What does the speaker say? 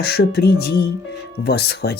Приди, восходящ.